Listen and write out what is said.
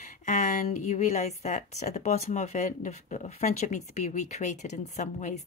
And you realize that at the bottom of it, the friendship needs to be recreated in some ways.